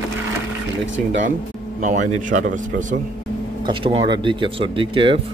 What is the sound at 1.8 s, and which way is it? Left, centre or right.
Speech, right.